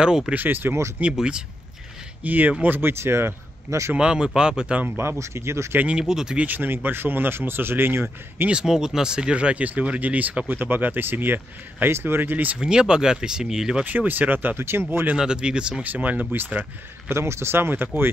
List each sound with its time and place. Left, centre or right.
0.3 s speech: right
1.1 s speech: centre
2.2 s speech: right
3.9 s speech: centre
4.7 s speech: right
5.2 s speech: right
5.8 s speech: centre
6.4 s speech: right
8.5 s speech: centre; by 12.5 s right
12.5 s speech: centre
13.8 s speech: right
15.1 s speech: centre
17.1 s speech: right